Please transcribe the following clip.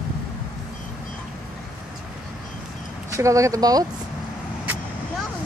Should we go look at the boats? No.